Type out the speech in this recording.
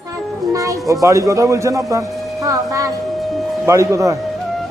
নাই। ও বাড়ি কোথায় বলছেন আপনার? হ্যাঁ, বাড়ি। বাড়ি কোথায়?